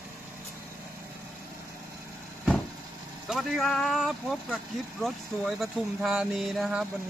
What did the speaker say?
สวัสดีครับ พบกับคลิปรถสวยปทุมธานีนะครับวัน